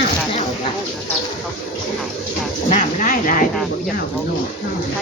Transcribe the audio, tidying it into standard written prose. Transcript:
นะคะ มีผักบุ้งนะคะ เขาเก็บมาขายนะคะ น้ำหลายหลายเด้อ บักนาวบ้านนอกเฮา ไท